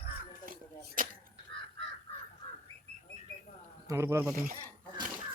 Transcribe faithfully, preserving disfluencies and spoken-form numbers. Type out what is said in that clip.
அவர் போகிறார் பார்த்துங்க.